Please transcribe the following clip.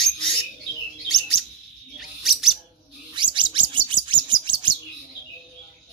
(no speech)